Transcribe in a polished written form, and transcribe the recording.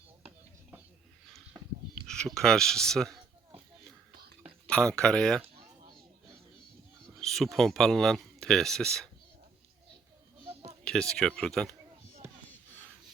Şu karşısı Ankara'ya su pompalanan tesis. Kesikköprü'den.